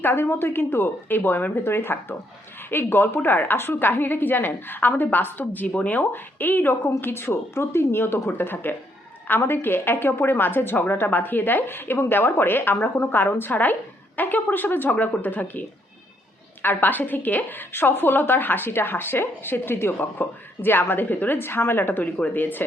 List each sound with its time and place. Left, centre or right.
0.0 s a woman's voice: left
16.6 s a woman's voice: left